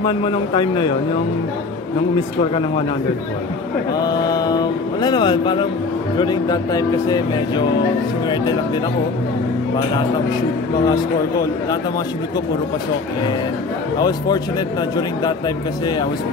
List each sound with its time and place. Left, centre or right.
0.0 s speech: centre
4.0 s a sound: centre
6.1 s speech: centre
10.9 s speech: centre
15.0 s speech: centre